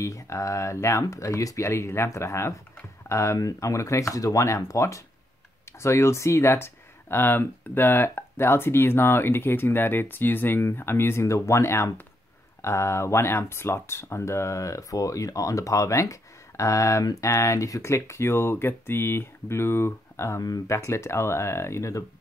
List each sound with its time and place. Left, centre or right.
0.0 s speech: left